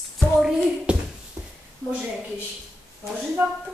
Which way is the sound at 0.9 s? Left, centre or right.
Centre.